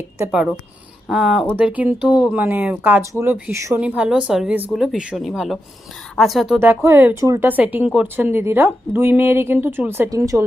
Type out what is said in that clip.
দেখতে পারো। ওদের কিন্তু মানে কাজগুলো ভীষণই ভালো, সার্ভিসগুলো ভীষণই ভালো। আচ্ছা, তো দেখো চুলটা সেটিং করছেন দিদিরা, দুই মেয়েরই কিন্তু চুল সেটিং চলছে।